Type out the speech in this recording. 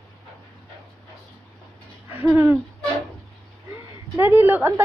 Daddy, look, ang